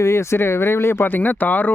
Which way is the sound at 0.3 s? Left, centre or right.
Left.